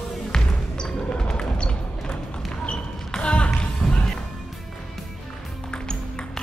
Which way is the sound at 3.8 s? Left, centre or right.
Left.